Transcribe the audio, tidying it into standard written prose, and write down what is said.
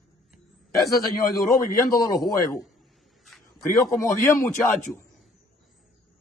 Ese señor duró viviendo de los juegos. Crió como 10 muchachos.